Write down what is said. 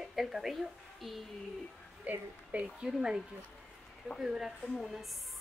El cabello y el pedicure y manicure. Creo que dura como unas